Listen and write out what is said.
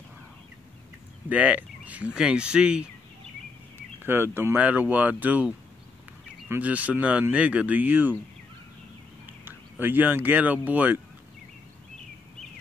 That you can't see, 'cause no matter what I do, I'm just another nigga to you. A young ghetto boy.